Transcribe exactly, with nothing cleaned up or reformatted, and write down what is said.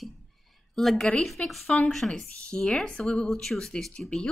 Logarithmic function is here, so we will choose this to be u.